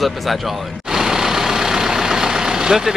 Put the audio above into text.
Up his hydraulics. Lift it.